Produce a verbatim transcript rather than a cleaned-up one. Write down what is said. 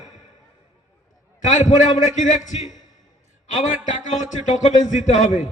তারপরে আমরা কি দেখছি, আবার ডাকা হচ্ছে, ডকুমেন্টস দিতে হবে।